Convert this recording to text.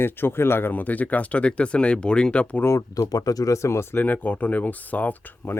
চোখে লাগার মতো। এই যে কাজটা দেখতেছেন, এই বোরিংটা পুরো দোপাট্টা জুড়ে আছে মসলিনের কটন এবং সফট, মানে।